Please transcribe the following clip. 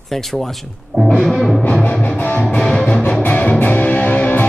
Thanks for watching.